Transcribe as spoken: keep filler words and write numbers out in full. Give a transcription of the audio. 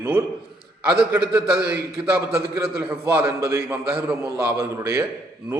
நூல். அதற்கடுத்து த கிதாபு ததுக்கிரத்துல் ஹுஃபால் என்பது இமாம் தஹபி ரஹ்மத்துல்லாஹி அவர்களுடைய நூல்.